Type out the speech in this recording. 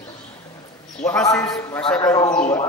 वहाँ से इस भाषा का उगम हुआ।